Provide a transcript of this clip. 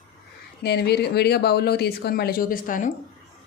నేను విడిగా బౌల్లో తీసుకొని మళ్ళీ చూపిస్తాను.